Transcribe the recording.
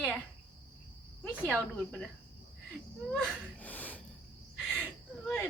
ไม่เขียวดูดไปเลย เฮ้ย